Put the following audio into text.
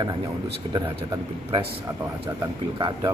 Hanya untuk sekedar hajatan pilpres atau hajatan pilkada.